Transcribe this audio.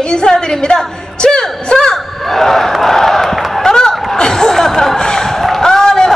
인사드립니다. 충성! 바로! 아, 네.